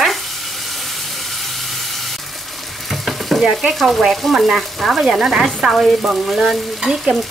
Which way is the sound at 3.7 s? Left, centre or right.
Centre.